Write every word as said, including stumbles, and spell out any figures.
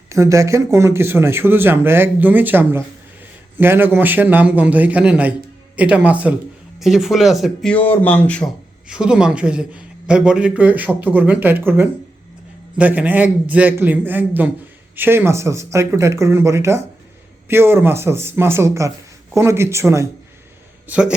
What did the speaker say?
কিন্তু দেখেন কোনো কিছু নাই, শুধু চামড়া, একদমই চামড়া। গাইনোকোমাস্টিয়ার নাম গন্ধ এখানে নাই। এটা মাসেল, এই যে ফুলে আছে পিওর মাংস, শুধু মাংস। এই যে ভাই বডিটা একটু শক্ত করবেন, টাইট করবেন, দেখেন একজ্যাক্টলি একদম সেই মাসেলস। আর একটু টাইট করবেন বডিটা, pure muscles, muscle কাট, কোনো কিচ্ছু নাই। সো।